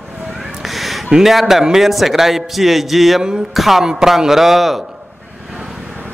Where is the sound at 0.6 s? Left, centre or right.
Centre.